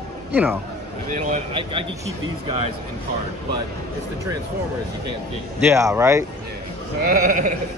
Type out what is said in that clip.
You know. You know what? I can keep these guys in card, but it's the Transformers you can't beat. Yeah, right? Yeah.